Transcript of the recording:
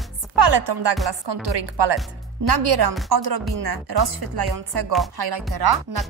Z paletą Douglas Contouring Palette. Nabieram odrobinę rozświetlającego highlightera na